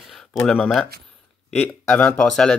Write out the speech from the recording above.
pour le moment. Et avant de passer à la